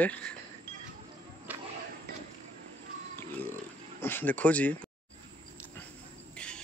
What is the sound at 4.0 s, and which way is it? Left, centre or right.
Speech, centre.